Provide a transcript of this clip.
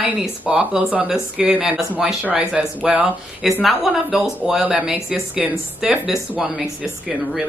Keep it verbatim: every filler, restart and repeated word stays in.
Sparkles on the skin and does moisturize as well. It's not one of those oil that makes your skin stiff. This one makes your skin really